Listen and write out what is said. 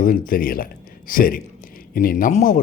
தெரியலை. சரி, இனி நம்ம.